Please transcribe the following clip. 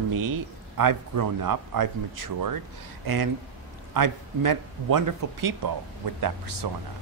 Me, I've grown up, I've matured, and I've met wonderful people with that persona.